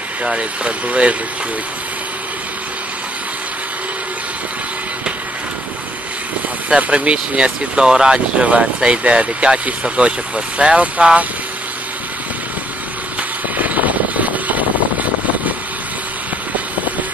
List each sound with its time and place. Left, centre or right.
0.2 s speech: centre
6.7 s speech: centre
13.6 s vehicle: right